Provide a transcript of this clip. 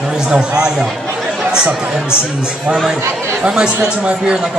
There is no higher. Sucker MCs. Why am I scratching my beard like a